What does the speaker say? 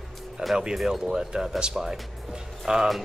That'll be available at Best Buy.